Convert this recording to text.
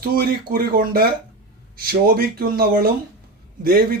കസ്തൂരിക്കുറി കൊണ്ട് ശോഭിക്കുന്നവളും ദേവി.